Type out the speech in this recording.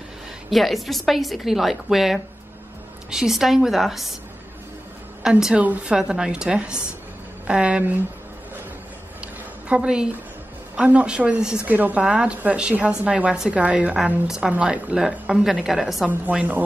Yeah, it's just basically like she's staying with us until further notice. Probably, I'm not sure if this is good or bad, but she has nowhere to go, and I'm like, look, I'm gonna get it at some point.